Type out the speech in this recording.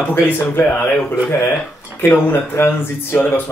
Apocalisse nucleare o quello che è, che non una transizione verso.